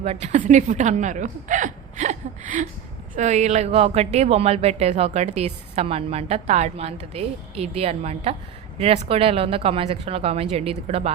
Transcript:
But అతను ఇప్పుడు అన్నారు. సో ఇలా ఒకటి బొమ్మలు పెట్టేసి ఒకటి తీసేసాం అనమాట. థర్డ్ మంత్ది ఇది అనమాట. డ్రెస్ కూడా ఎలా ఉందో కామెంట్ సెక్షన్లో కామెంట్ చేయండి. ఇది కూడా బాగా.